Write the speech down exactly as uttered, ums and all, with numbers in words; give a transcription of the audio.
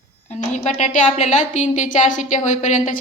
आणि बटाटे आपल्याला तीन ते चार शिट्ट्या होईपर्यंत.